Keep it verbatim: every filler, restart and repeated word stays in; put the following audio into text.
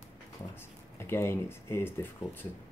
Class. Again, it's, it is difficult to